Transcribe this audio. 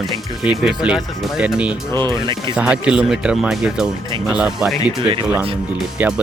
हे भेटले व त्यांनी हो, नक्कीच. 6 किलोमीटर मागे जाऊन मला बाटलीत पेट्रोल आणून दिले. त्याबद्दल.